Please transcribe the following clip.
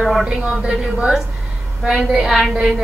Rotting of the tubers when they and in the